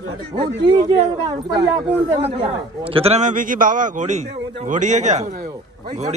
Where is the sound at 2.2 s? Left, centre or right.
Right.